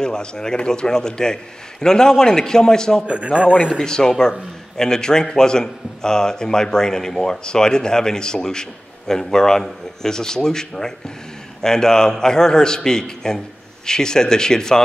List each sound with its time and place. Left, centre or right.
0.0 s a man's voice: centre
3.1 s speech: right
3.5 s a man's voice: left